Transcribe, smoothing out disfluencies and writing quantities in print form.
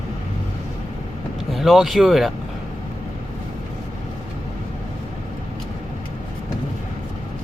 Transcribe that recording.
รอคิวอยู่แล้ว